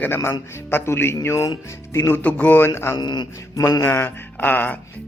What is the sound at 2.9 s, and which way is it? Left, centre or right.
Speech, left.